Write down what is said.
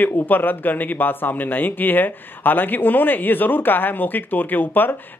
ऊपर रद्द करने की बात सामने नहीं की है। हालांकि उन्होंने ये जरूर कहा है मौखिक तौर के ऊपर।